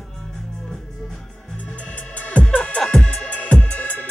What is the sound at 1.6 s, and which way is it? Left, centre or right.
Music, left.